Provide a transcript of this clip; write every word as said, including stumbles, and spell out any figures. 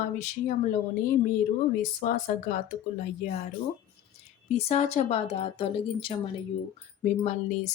విషయంలోని మీరు విశ్వాసఘాతకులయ్యారు. పిశాచబాధ తొలగించమనియు మిమ్మల్ని.